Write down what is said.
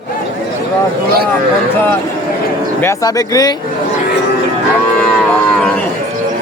বেচা বিক্রি?